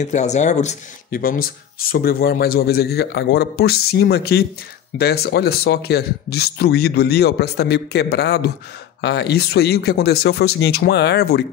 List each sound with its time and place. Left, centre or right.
0.0 s speech: left